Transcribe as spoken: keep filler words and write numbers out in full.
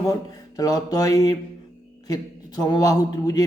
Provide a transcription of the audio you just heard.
তাহলে অতএব সমবাহু ত্রিভুজের।